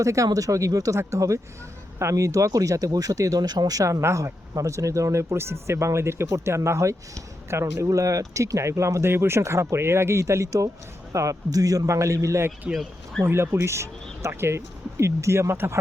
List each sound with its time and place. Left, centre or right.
0.0 s speech: right
13.2 s speech: right